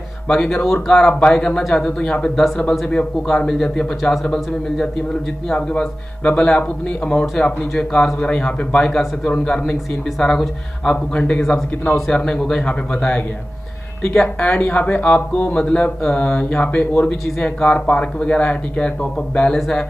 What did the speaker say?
बाकी अगर और कार आप बाय करना चाहते हो तो यहाँ पे 10 रबल से भी आपको कार मिल जाती है, 50 रबल से भी मिल जाती है। मतलब जितनी आपके पास रबल है आप उतनी अमाउंट से अपनी जो है कार्स वगैरह यहाँ पे बाय कर सकते हो और उनका अर्निंग सीन भी सारा कुछ आपको घंटे के हिसाब से कितना उससे अर्निंग होगा यहाँ पे बताया गया है, ठीक है। एंड यहाँ पे आपको मतलब यहाँ पे और भी चीज़ें हैं, कार पार्क वगैरह है, ठीक है, top up balance है।